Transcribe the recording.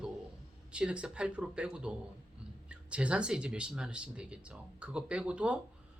취득세 8% 빼고도 재산세 이제 몇십만 원씩 내겠죠. 그거 빼고도.